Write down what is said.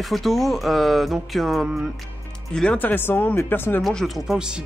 Photo, donc il est intéressant, mais personnellement je le trouve pas aussi